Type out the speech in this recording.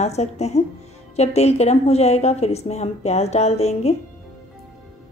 सकते हैं। जब तेल गर्म हो जाएगा फिर इसमें हम प्याज डाल देंगे।